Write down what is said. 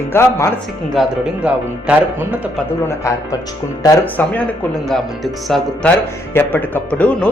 మానసికంగా దృఢంగా ఉంటారు. ఉన్నత పదవులను ఏర్పరచుకుంటారు. సమయానుకూలంగా ముందుకు సాగుతారు. ఎప్పటికప్పుడు.